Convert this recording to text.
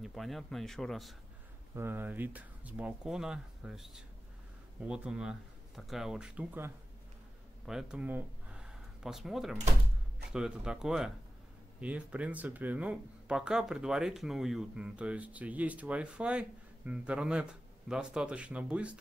Непонятно. Еще раз вид с балкона. То есть вот она, такая вот штука. Поэтому посмотрим, что это такое. И, в принципе, ну, пока предварительно уютно. То есть есть Wi-Fi, интернет достаточно быстрый.